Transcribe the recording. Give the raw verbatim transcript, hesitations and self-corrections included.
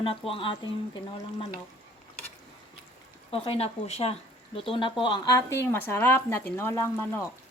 Na po ang ating tinolang manok. Okay na po siya. Luto na po ang ating masarap na tinolang manok.